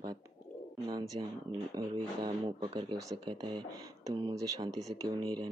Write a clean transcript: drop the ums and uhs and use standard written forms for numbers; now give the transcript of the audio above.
नानजियांग रुई का मुंह पकड़ के उससे कहता है, तुम मुझे शांति से क्यों नहीं रहने।